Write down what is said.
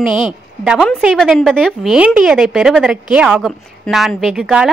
தவம் செய்வதென்பது வேண்டியதை பெறுவதற்கே ஆகும். நான் வெகுகாலம்